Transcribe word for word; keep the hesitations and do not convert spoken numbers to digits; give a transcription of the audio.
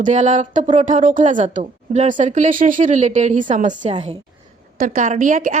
हृदयाला रक्तपुरवठा रोखला जातो. ब्लड सर्क्युलेशनशी रिलेटेड ही समस्या आहे. तर कार्डियाक.